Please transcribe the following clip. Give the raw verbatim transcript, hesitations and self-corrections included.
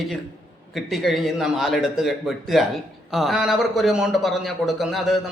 എനിക്ക് കിട്ടിക്കഴിഞ്ഞ മാലെടുത്ത് വെട്ടിയാൽ ഞാൻ അവർക്കൊരു എമൗണ്ട് പറഞ്ഞാൽ കൊടുക്കുന്ന അത്.